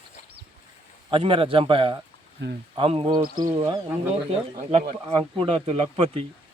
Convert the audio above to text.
Ajmera Jampaiah, అంబోతు అంకుడతు Lakhpati.